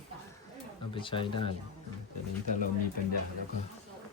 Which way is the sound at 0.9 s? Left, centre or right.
Centre.